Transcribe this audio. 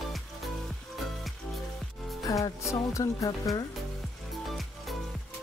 Add salt and pepper.